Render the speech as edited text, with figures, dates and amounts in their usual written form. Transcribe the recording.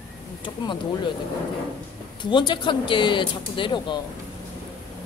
조금만 더 올려야 될 것 같아. 두 번째 칸 게 자꾸 내려가.